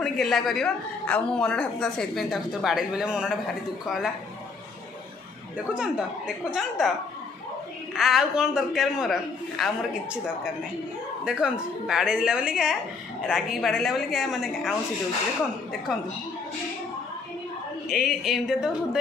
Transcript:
ପୁଣି ଗେଲା କରିବ। ଆଉ ମୋ ମନଟା ତ ସେଇଥିପାଇଁ ତାକୁ ତ ବାଡ଼େଇଲି ବୋଲି ମୋ ମନଟା ଭାରି ଦୁଃଖ ହେଲା। ଦେଖୁଛନ୍ତି ତ, ଦେଖୁଛନ୍ତି ତ? ଆଉ କ'ଣ ଦରକାର ମୋର? ଆଉ ମୋର କିଛି ଦରକାର ନାହିଁ। ଦେଖନ୍ତୁ, ବାଡ଼େଇ ଦେଲା ବୋଲିକା, ରାଗିକି ବାଡ଼େଇଲା ବୋଲିକା ମାନେ ଆଉଁସି ଦେଉଛି। ଦେଖନ୍ତୁ, ଦେଖନ୍ତୁ, ଏଇ ଏମିତି ତ ହୃଦୟ।